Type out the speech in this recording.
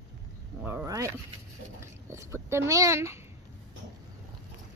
Alright, let's put them in.